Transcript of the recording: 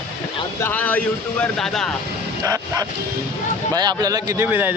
आमचा हा युट्यूबर दादा. भाई, आपल्याला किती फिरायचं?